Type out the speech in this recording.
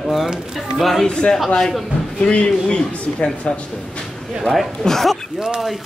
But he said like 3 weeks you can't touch them, right? Ja, ich.